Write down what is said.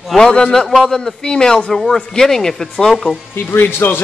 Well, then the females are worth getting if it's local. He breeds those.